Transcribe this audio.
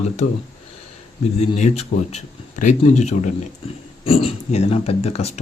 మీరు దీన్ని నేర్చుకోవచ్చు. ప్రయత్నించి చూడండి. ఏదైనా పెద్ద కష్టం.